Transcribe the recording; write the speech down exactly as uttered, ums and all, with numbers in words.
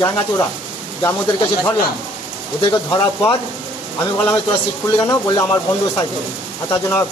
Gang আছে ওরা, যে আমি ওদের কাছে ধরলাম। ওদেরকে ধরার পর আমি বললাম, তোরা সিট খুললি কেন? বললে আমার বন্ধু সাইকেল, আর তার জন্য।